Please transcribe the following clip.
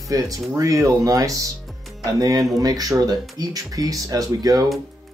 Fits real nice. And then we'll make sure that each piece as we go